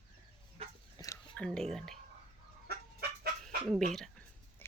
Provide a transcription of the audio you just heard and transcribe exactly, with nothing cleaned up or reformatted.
అండి ఇగోండి బీర.